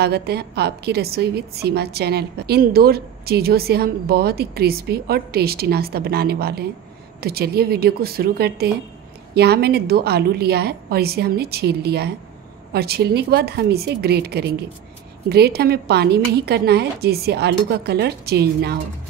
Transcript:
स्वागत है आपकी रसोई with Seema channel पर। इन दो चीज़ों से हम बहुत ही क्रिस्पी और टेस्टी नाश्ता बनाने वाले हैं। तो चलिए वीडियो को शुरू करते हैं। यहाँ मैंने 2 आलू लिया है और इसे हमने छील लिया है और छीलने के बाद हम इसे ग्रेट करेंगे। ग्रेट हमें पानी में ही करना है जिससे आलू का कलर चेंज ना हो।